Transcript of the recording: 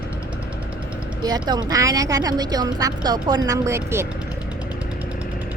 เดี๋ยวส่งท้ายนะคะท่านผู้ชมซับโสพล number 7